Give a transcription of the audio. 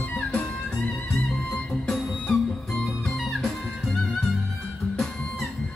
(no speech)